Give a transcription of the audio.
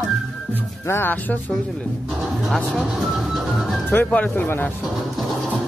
না আসো, ছবি তুলে আসো, ছবি পরে তুলবে না, আসো।